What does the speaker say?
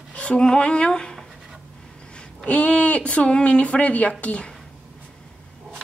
Su moño y su mini Freddy aquí.